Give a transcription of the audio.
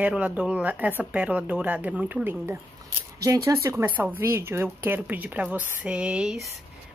Essa pérola dourada é muito linda. Gente, antes de começar o vídeo, eu quero pedir pra vocês